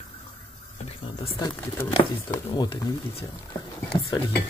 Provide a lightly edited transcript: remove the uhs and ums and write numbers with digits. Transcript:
Их надо достать где-то вот здесь. Вот они, видите, из фольги.